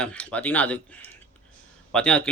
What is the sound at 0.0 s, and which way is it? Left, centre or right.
A man's voice, centre.